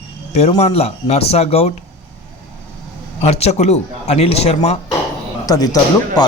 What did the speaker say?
పెరుమాన్ల నర్సాగౌడ్, అర్చకులు అనిల్ శర్మ తదితరులు.